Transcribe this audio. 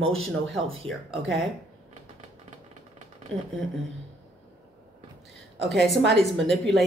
Emotional health here, okay? Okay, somebody's manipulating.